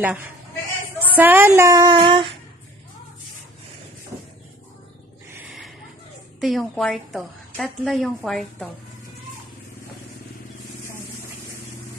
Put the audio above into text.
Sala. Ito yung kwarto. Tatlo yung kwarto.